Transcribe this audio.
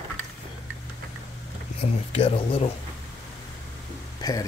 And we've got a little patio.